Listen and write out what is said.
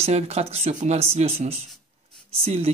İşleme bir katkısı yok. Bunları siliyorsunuz. Sildik.